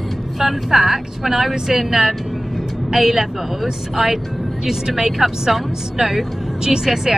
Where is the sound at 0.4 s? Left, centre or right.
Centre.